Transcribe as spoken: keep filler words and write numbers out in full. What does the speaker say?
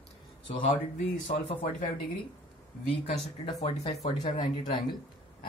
So how did we solve for forty-five degree? We constructed a forty-five, forty-five, ninety triangle.